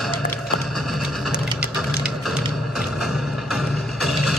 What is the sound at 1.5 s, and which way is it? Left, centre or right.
Mechanisms, centre.